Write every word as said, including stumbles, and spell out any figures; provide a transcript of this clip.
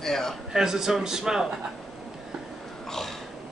Yeah. Has its own smell.